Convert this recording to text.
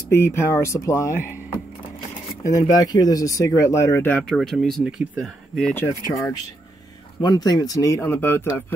Power supply. And then back here there's a cigarette lighter adapter, which I'm using to keep the VHF charged. One thing that's neat on the boat that I've put